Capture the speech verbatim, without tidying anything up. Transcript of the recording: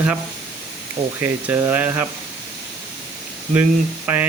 ครับ โอเคเจอแล้วนะครับ หนึ่งแป